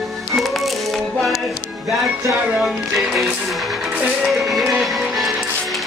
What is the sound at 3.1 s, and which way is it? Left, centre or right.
Music, centre.